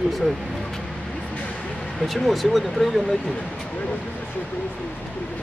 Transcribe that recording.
Почему сегодня приемный день?